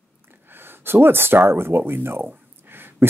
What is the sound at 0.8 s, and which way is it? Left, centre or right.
Speech, right.